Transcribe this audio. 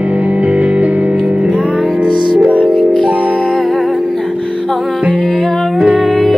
Ignite the spark again. Only a